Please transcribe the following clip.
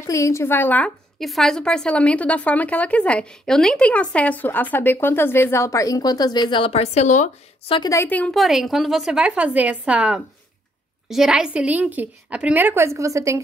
A cliente vai lá e faz o parcelamento da forma que ela quiser. Eu nem tenho acesso a saber em quantas vezes ela parcelou, só que daí tem um porém. Quando você vai fazer gerar esse link, a primeira coisa que você tem que